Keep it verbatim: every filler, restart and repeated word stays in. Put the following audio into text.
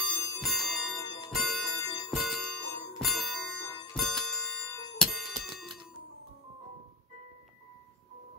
(no speech)